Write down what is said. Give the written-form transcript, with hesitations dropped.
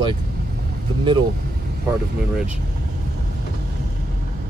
Like the middle part of Moonridge.